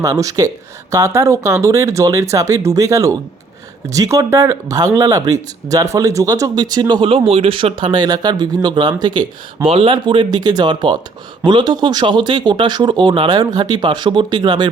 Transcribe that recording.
মানুষকে। কাতার ও কাঁদরের জলের চাপে ডুবে গেল জিকড্ডার ভাংলালা ব্রিজ, যার ফলে যোগাযোগ বিচ্ছিন্ন হলো ময়ূরেশ্বর থানা এলাকার বিভিন্ন গ্রাম থেকে মল্লারপুরের দিকে যাওয়ার পথ। মূলত খুব সহজেই কোটাসুর ও নারায়ণঘাটি পার্শ্ববর্তী গ্রামের।